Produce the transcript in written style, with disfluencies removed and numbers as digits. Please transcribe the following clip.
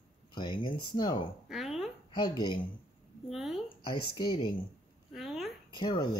Playing in snow. Hugging. Ice skating. Caroling.